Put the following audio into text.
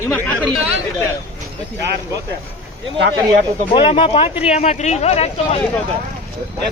કાકરી હાટું તો. ઓલામાં 35, એમાં 30 હો, રાજકોટમાં.